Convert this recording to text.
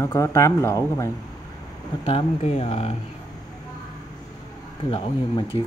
Nó có 8 lỗ các bạn, có 8 cái lỗ nhưng mà chỉ.